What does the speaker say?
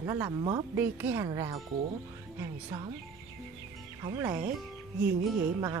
Nó làm móp đi cái hàng rào của hàng xóm. Không lẽ vì như vậy mà.